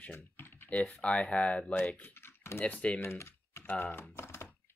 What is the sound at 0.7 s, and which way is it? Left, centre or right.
Speech, left.